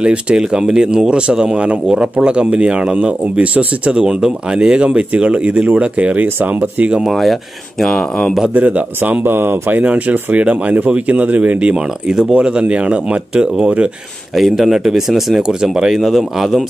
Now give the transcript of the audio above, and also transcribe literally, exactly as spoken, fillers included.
Life style company നൂറ് ശതമാനം ഉറപ്പുള്ള കമ്പനിയാണെന്ന് വിശ്വസിച്ചതുകൊണ്ടും അനേകം വ്യക്തികൾ ഇതിലൂടെ കയറി സാമ്പത്തികമായ ഭദ്രത, സാമ്പ ഫൈനാൻഷ്യൽ ഫ്രീഡം അനുഭവിക്കുന്നതിന് വേണ്ടിയുമാണ്. ഇതുപോലെ തന്നെയാണ് മറ്റ് ഒരു ഇന്റർനെറ്റ് ബിസിനസ്സിനെ കുറിച്ചും പറയുന്നതും. അതും.